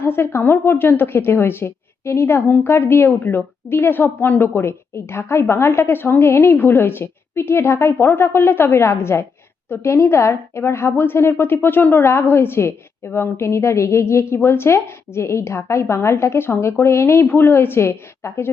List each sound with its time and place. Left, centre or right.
0.0 s a woman's voice: left